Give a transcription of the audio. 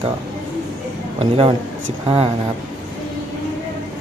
ก็ วันนี้ก็15นะครับ